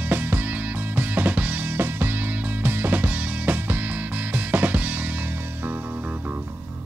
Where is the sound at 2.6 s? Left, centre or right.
Right.